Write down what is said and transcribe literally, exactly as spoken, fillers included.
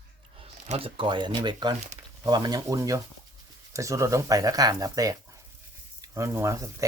เราจะก่อยอันนี้ไว้ก่อน เพราะว่ามันยังอุ่นอยู่ ใส่สูตรรสลงไปแล้วค่ะอันดับแรก นัวๆแซ่บ.